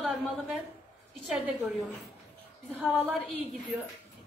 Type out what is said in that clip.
Malı ben içeride görüyorum. Biz havalar iyi gidiyor.